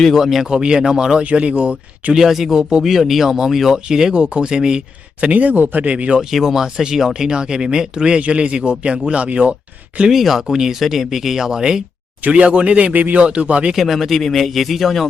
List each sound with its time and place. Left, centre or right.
0.1 s speech: centre
0.4 s speech: right
2.1 s speech: centre
4.1 s speech: right
5.2 s speech: right
5.9 s speech: right
6.3 s speech: centre; by 9.6 s right
10.1 s speech: centre
12.3 s speech: right
13.1 s speech: right
13.7 s speech: centre